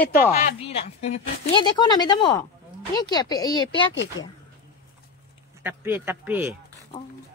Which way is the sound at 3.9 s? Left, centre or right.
Left.